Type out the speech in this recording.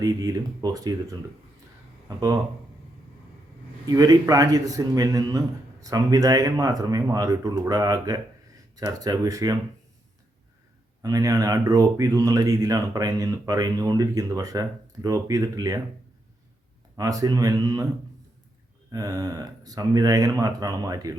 രീതിയിലും പോസ്റ്റ് ചെയ്തിട്ടുണ്ട്. അപ്പോൾ ഇവർ ഈ പ്ലാൻ ചെയ്ത സിനിമയിൽ നിന്ന് സംവിധായകൻ മാത്രമേ മാറിയിട്ടുള്ളൂ. ഇവിടെ ആകെ ചർച്ചാ വിഷയം അങ്ങനെയാണ്. ആ ഡ്രോപ്പ് ചെയ്തു എന്നുള്ള രീതിയിലാണ് പറഞ്ഞുകൊണ്ടിരിക്കുന്നത്. പക്ഷേ ഡ്രോപ്പ് ചെയ്തിട്ടില്ല. ആ സിനിമയിൽ നിന്ന് സംവിധായകൻ മാത്രമാണ് മാറ്റിയിട്ടുള്ളത്.